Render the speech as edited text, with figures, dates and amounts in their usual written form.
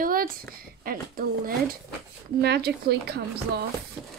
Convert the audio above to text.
It and the lid magically comes off.